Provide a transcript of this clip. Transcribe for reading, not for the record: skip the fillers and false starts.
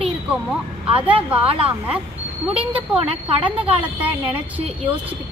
இருக்கோமோ அதை வாழாம முடிந்து போன கடந்த காலத்தை நினைச்சு யோசிச்சுக்கிட்டு.